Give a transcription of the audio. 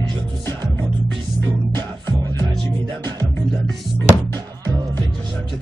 یا تو سرما، تو پیست و رو برفا. ترجیح می‌دم الان بودم دیسکو تو برفا. فکرشم که.